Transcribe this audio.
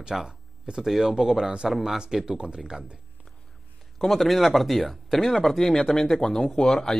Fachada. Esto te ayuda un poco para avanzar más que tu contrincante. ¿Cómo termina la partida? Termina la partida inmediatamente cuando un jugador ha